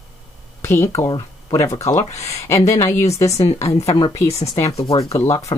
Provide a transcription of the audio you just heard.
pink or whatever color. And then I used this ephemera piece and stamped the word good luck from